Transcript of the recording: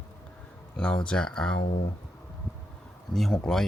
เราจะเอา นี่600